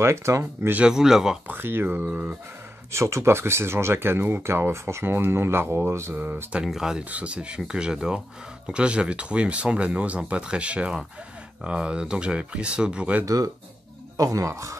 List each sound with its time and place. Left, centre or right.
0.0 s speech: right
0.7 s speech: centre
1.5 s speech: right
2.9 s speech: right
6.6 s speech: centre
13.2 s speech: right